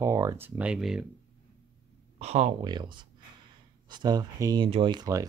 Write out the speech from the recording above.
Cards, maybe Hot Wheels, stuff he enjoyed collecting.